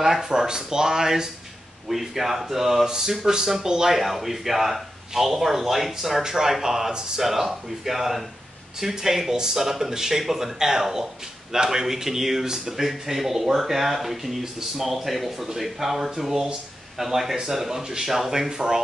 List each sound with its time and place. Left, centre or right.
0.0 s speech: centre
6.9 s speech: centre
7.2 s speech: centre
18.5 s speech: centre